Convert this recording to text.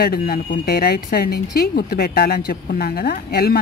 ఉందనుకుంటే right side నుంచి గుర్తు పెట్టాలని చెప్పుకున్నాం కదా. ఎల్.